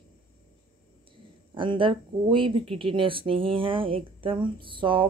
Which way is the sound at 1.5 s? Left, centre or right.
Right.